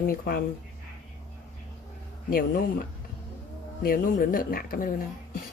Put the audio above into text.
มีความ เหนียวนุ่มอะ เหนียวนุ่มหรือเหนอะหนะก็ไม่รู้นะ